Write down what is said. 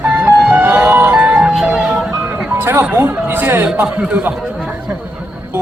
제가 뭐 이제 막.